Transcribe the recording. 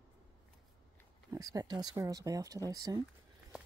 I expect our squirrels will be after those soon.